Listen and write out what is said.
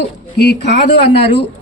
ఇది కాదు అన్నారు.